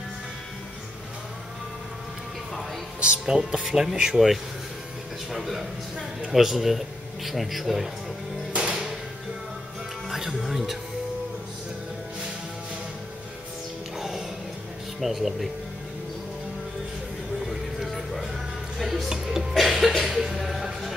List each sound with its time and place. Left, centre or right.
3.0 s speech: right
3.6 s speech: centre
3.9 s speech: right
5.3 s a man's voice: centre
8.5 s music: right
10.0 s music: centre
13.9 s music: centre
15.0 s a man's voice: centre
17.5 s music: centre
19.0 s music: centre
19.5 s a sound: centre
20.1 s music: centre